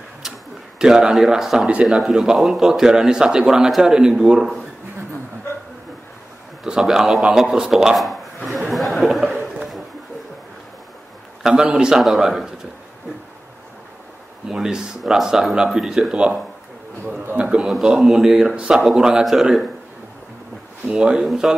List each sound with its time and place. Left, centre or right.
0.7 s speech: centre
6.6 s a man's voice: centre
8.5 s a sound: centre
11.4 s speech: centre
14.5 s speech: centre
17.4 s a man's voice: centre
17.6 s speech: centre
20.9 s speech: centre